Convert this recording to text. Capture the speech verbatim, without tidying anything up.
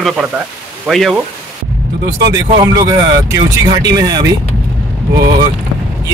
में पड़ता है, वही है वो। तो दोस्तों देखो हम लोग केवची घाटी में हैं अभी। वो।